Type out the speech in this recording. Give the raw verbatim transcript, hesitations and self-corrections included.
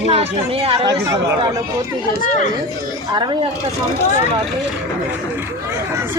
కృష్ణాష్టమి అరవై సంవత్సరాలు పూర్తి చేసుకొని అరవై ఒక్క సంవత్సరాలకు.